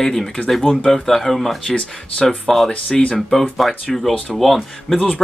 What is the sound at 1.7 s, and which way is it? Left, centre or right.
Speech, left.